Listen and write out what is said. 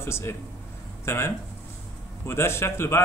Surface area، تمام. وده الشكل بعد.